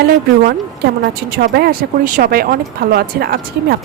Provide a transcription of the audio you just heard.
Hello everyone, কেমন আছেন সবাই? আশা করি সবাই অনেক ভালো আছেন। আজকে আমি